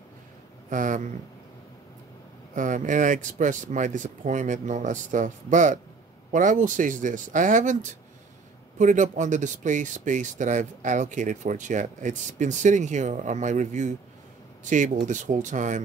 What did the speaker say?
And I expressed my disappointment and all that stuff. But what I will say is this. I haven't put it up on the display space that I've allocated for it yet. It's been sitting here on my review table this whole time.